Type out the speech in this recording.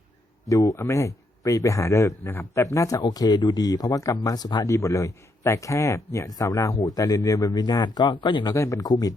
ดูไม่ไปหาฤกษ์นะครับ แต่น่าจะโอเคดูดี เพราะว่ากรรมะสุภะดีหมดเลย แต่แค่เนี่ยเสาราหูแต่เรียนเรียนวินาศก็อย่างน้อยก็ยังเป็นคู่มิตร